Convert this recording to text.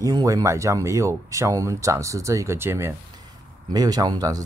因为买家没有向我们展示这一个界面，没有向我们展示。